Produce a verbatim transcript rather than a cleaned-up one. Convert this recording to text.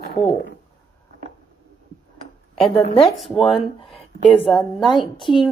Cool. And the next one is a nineteen.